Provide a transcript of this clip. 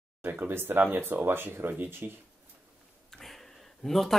Řekl byste nám něco o vašich rodičích? No.